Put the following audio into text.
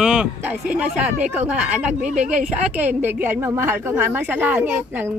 Sinasabi ko nga, ang nagbibigay sa akin, bigyan mo mahal ko nga Ama sa langit ng